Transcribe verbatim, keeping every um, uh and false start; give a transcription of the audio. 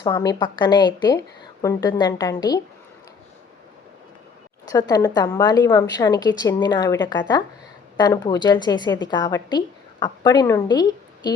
స్వామి పక్కనే అయితే ఉంటుందంటండి. సో తను తంబాలి వంశానికి చెందిన ఆవిడ కదా, తను పూజలు చేసేది కాబట్టి అప్పటి నుండి ఈ.